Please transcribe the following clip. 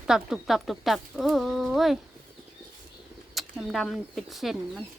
ตับตุบตับตุบตับ โอ้ย ดำๆ เป็นเส้นมัน